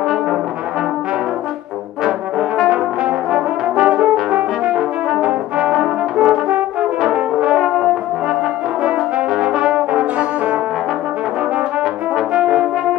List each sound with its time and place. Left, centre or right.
2.7 s brass instrument: centre
7.6 s brass instrument: centre
9.6 s brass instrument: centre
12.3 s brass instrument: centre